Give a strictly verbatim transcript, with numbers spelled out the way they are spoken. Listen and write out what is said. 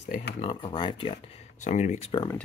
They have not arrived yet, so I'm gonna be experimenting.